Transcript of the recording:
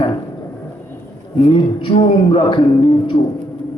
নির্জুম রাখেন, নির্জুম।